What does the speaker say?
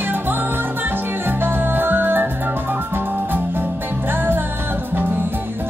Amor vai te levar bem pra lá do medo.